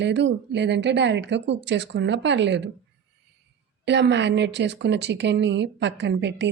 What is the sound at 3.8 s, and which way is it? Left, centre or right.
Speech, right.